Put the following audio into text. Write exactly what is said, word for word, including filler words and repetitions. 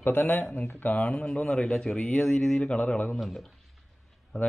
ഇപ്പം തന്നെ നിങ്ങൾക്ക് കാണുന്നുണ്ടോയെന്നറിയില്ല, ചെറിയ രീതിയിൽ കളർ ഇളകുന്നുണ്ട്.